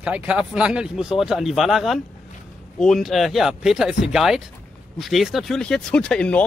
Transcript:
Kai Karpfenangel, ich muss heute an die Waller ran. Und ja, Peter ist hier Guide. Du stehst natürlich jetzt unter enorm.